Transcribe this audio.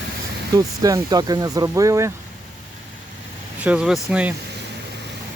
Тут стенд так і не зробили ще з весни.